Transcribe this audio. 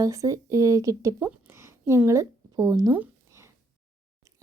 Bus കിട്ടിയപ്പോൾ ഞങ്ങൾ പോന്നു.